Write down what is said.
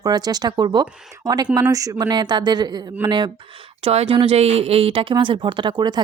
করার চেষ্টা করব। অনেক মানুষ মানে তাদের মানে চয়েস অনুযায়ী এই টাকি মাছের ভর্তাটা করে থাকে।